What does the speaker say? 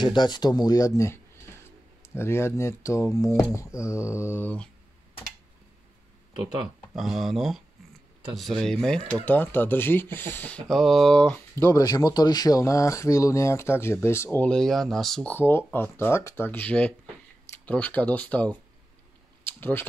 Dať tomu riadne tomu... Tota? Áno. Zrejme, tota, tá drží. Dobre, že motor išiel na chvíľu nejak tak, že bez oleja, na sucho a tak, takže troška dostal.